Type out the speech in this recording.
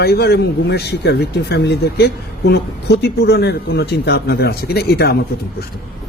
Survivor এবং গুমের শিকার ভিকটিম ফ্যামিলিদেরকে কোনো ক্ষতিপূরণের কোনো চিন্তা আপনাদের আছে কিনা, এটা আমার প্রথম প্রশ্ন।